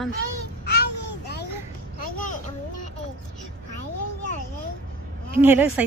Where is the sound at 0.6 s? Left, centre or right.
Left.